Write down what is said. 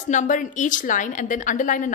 Number in each line and then underline a